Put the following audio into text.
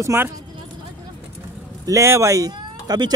मार ले भाई कभी।